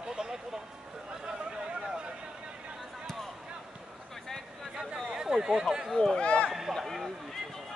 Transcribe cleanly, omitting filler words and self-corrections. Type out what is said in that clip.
喂，個頭，哇，咁曳嘅。